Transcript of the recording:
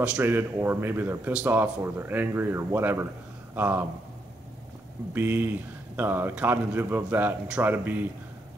Frustrated, or maybe they're pissed off, or they're angry, or whatever. Be cognitive of that and try to be